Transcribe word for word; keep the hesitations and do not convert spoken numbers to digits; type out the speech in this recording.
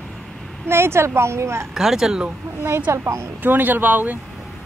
नहीं चल पाऊंगी मैं। घर चल लो। नहीं चल पाऊंगी। क्यों नहीं चल पाओगे?